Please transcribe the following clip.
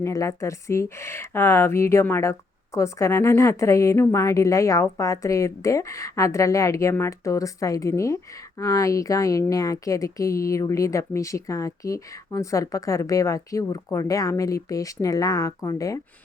ಎಲ್ಲ ತರಿಸಿ ವೀಡಿಯೋ ಮಾಡೋಕ್ಕೋಸ್ಕರ ನಾನು ಆ ಥರ ಏನೂ ಮಾಡಿಲ್ಲ. ಯಾವ ಪಾತ್ರೆ ಇದ್ದೆ ಅದರಲ್ಲೇ ಅಡುಗೆ ಮಾಡಿ ತೋರಿಸ್ತಾ ಇದ್ದೀನಿ. ಈಗ ಎಣ್ಣೆ ಹಾಕಿ ಅದಕ್ಕೆ ಈರುಳ್ಳಿ, ದಪ್ಪ ಮೆಣ್ಸಿನ್ಕಾಯಿ ಹಾಕಿ ಒಂದು ಸ್ವಲ್ಪ ಕರಿಬೇವು ಹಾಕಿ ಹುರ್ಕೊಂಡೆ. ಆಮೇಲೆ ಈ ಪೇಸ್ಟ್ನೆಲ್ಲ ಹಾಕ್ಕೊಂಡೆ.